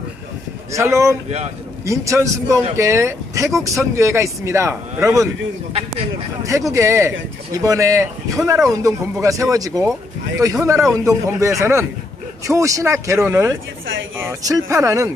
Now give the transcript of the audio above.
샬롬, 인천 순복음교회 태국 선교회가 있습니다. 여러분, 태국에 이번에 효나라 운동본부가 세워지고 또 효나라 운동본부에서는 효신학 개론을 출판하는